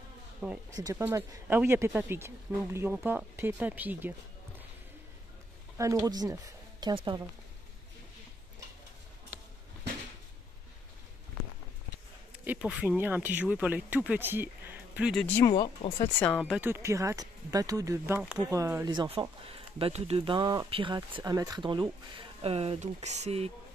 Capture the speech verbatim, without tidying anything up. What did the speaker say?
Ouais, c'est déjà pas mal. Ah oui, il y a Peppa Pig. N'oublions pas Peppa Pig. un euro dix-neuf, quinze par vingt. Et pour finir, un petit jouet pour les tout petits, plus de dix mois. En fait, c'est un bateau de pirate, bateau de bain pour euh, les enfants. Bateau de bain pirate à mettre dans l'eau. Euh, donc c'est